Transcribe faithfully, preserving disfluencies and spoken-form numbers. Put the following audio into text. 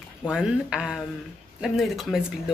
One. Um, let me know in the comments below.